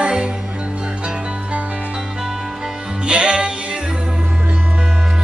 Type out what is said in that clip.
Yeah, you.